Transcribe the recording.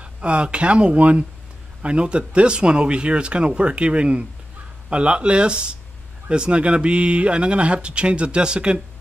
camo one, I know that this one over here is going to work even a lot less. It's not going to be, I'm not going to have to change the desiccant.